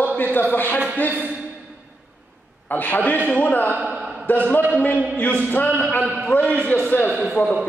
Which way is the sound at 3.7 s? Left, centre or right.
Right.